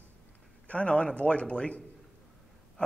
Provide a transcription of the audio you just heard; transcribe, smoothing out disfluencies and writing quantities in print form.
Kind of unavoidably.